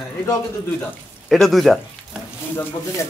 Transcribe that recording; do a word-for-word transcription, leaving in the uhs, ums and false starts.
এটাও কিন্তু দুই দাঁত। এটা দুই দাঁত। দুই দাঁত বলতে।